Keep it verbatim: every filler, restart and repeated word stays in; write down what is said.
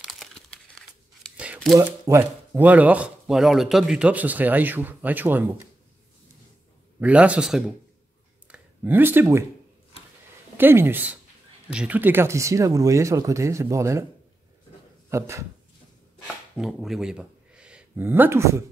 Ouais, ouais. Ou alors, ou alors le top du top, ce serait Raichu. Raichu Rainbow. Là, ce serait beau. Mustéboué. Kaiminus. J'ai toutes les cartes ici, là, vous le voyez sur le côté, c'est le bordel. Hop. Non, vous les voyez pas. Matoufeu.